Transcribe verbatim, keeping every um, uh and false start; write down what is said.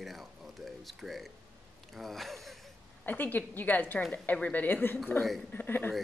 Out all day. It was great. Uh, I think you, you guys turned everybody at this great, great.